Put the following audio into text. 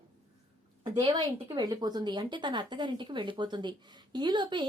దేవా ఇంటికి వెళ్ళిపోతుంది. అంటే తన అత్తగారింటికి వెళ్ళిపోతుంది. ఈలోపే.